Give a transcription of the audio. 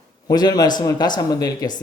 5절 말씀을 다시 한번 더 읽겠습니다.